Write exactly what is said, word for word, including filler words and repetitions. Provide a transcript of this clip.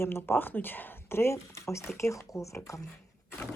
Приємно пахнуть. Три ось таких коврика.